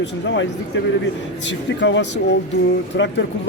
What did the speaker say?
Ama İznik'te böyle bir çiftlik havası olduğu, traktör.